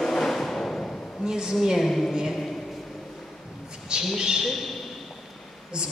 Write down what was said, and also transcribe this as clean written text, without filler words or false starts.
Niezmiennie, w ciszy, z